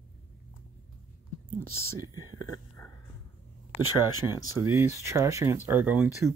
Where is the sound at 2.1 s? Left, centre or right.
Centre.